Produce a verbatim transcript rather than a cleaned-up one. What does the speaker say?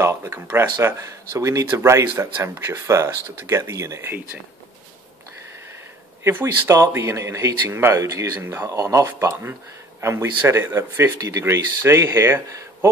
Start the compressor, so we need to raise that temperature first to get the unit heating. If we start the unit in heating mode using the on-off button and we set it at fifty degrees C here, what